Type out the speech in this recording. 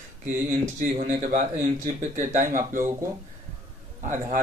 कि एंट्री होने के बाद, एंट्री पे के टाइम आप लोगों को आधार।